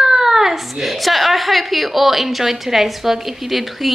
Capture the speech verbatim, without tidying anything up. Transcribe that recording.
Yes. Yeah. So I hope you all enjoyed today's vlog. If you did, please.